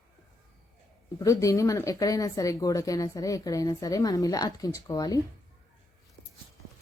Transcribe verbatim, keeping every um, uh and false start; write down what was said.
ఇప్పుడు దీన్ని మనం ఎక్కడైనా సరే, గోడకైనా సరే, ఎక్కడైనా సరే మనం ఇలా అతికించుకోవాలి.